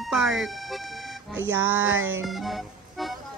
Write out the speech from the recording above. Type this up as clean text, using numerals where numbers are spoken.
Park. Ayan.